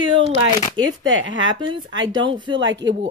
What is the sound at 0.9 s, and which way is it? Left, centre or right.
Speech, right.